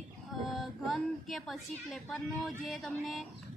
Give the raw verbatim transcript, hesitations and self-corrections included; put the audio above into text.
Gun કે પછી ક્લેપરનો જે તમને.